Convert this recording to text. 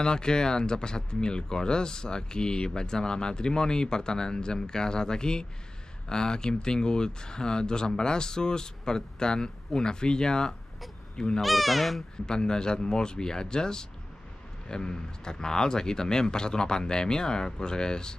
En el que ens ha passat mil coses. Aquí vaig demanar matrimoni, per tant ens hem casat aquí. Aquí hem tingut dos embarassos, per tant una filla i un avortament. Hem planejat molts viatges, hem estat malalts aquí també, hem passat una pandèmia, cosa que és